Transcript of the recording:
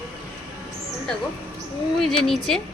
কোনটা গো? ওই যে নিচে।